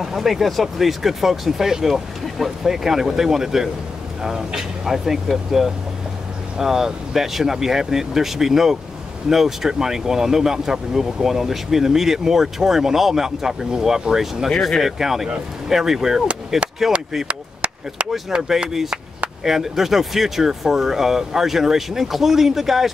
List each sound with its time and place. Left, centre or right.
0.0 s speech: centre
14.5 s speech: centre
14.8 s speech: centre
17.3 s chop: right
18.3 s speech: centre